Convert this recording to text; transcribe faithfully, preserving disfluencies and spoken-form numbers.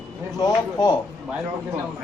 চ খ।